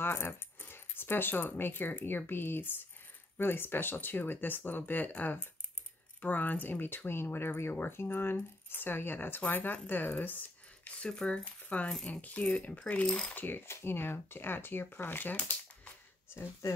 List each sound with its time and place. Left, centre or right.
0.0 s speech: left
11.0 s speech: centre
13.3 s speech: left
16.3 s speech: left